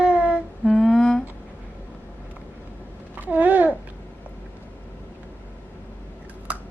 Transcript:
응.